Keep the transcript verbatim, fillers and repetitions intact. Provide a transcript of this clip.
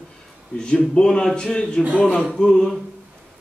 Ji bona çi? Ji bona ku.